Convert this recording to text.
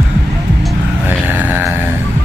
Ayan.